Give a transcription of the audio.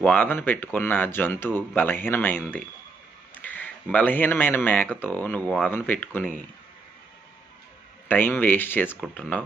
వాదన పెట్టుకున్న జంతువు బలహీనమైంది. బలహీనమైన మేకతో నువ్వు వాదన పెట్టుకుని టైం వేస్ట్ చేసుకుంటున్నావు.